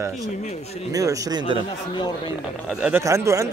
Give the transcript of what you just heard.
كيوي 120. 120 درهم. 140 درهم. هذاك عنده.